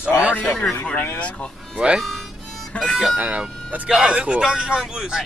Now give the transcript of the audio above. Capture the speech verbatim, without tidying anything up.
We don't even recording this call. What? Let's go. I don't know. Let's go. Cool. This is Donkey Kong Blues.